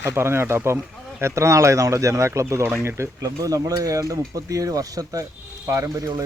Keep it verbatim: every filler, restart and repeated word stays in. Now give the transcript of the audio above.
പറഞ്ഞു കേട്ടോ. അപ്പം എത്ര നാളായി നമ്മുടെ ജനതാ ക്ലബ്ബ് തുടങ്ങിയിട്ട്? ക്ലബ്ബ് നമ്മൾ ഏതാണ്ട് മുപ്പത്തിയേഴ് വർഷത്തെ പാരമ്പര്യമുള്ള.